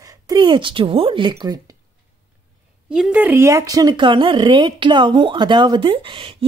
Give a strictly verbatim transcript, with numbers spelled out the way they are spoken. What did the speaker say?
three H two O liquid. இந்த ரியாக்ஷனுக்கான rate லாவும், அதாவது.